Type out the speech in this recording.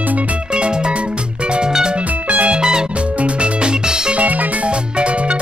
(no speech)